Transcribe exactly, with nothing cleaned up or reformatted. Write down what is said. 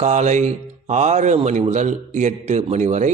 காலை ஆறு மணி முதல் எட்டு மணி வரை.